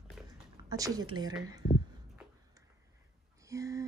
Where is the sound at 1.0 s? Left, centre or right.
Right.